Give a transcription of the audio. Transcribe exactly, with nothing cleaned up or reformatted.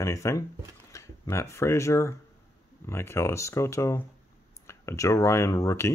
Anything. Matt Frazier, Michael Escoto, a Joe Ryan rookie.